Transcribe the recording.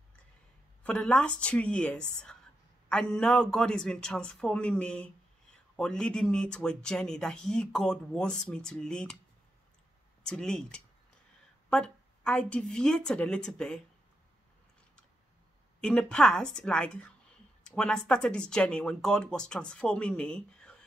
For the last 2 years, I know God has been transforming me or leading me to a journey that He, God, wants me to lead. But I deviated a little bit. In the past, like when I started this journey, when God was transforming me,